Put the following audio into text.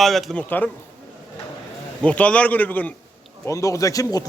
Davetli muhtarım. Muhtarlar Günü bugün 19 Ekim kutlu.